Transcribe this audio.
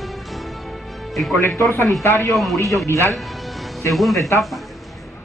El colector sanitario Murillo Vidal, segunda etapa.